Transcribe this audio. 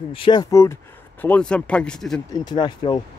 From Sheffield to London St Pancras International.